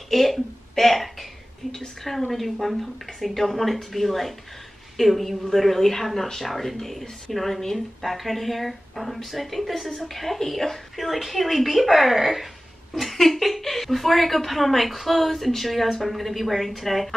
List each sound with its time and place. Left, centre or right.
0.1 s speech: centre
2.3 s speech: centre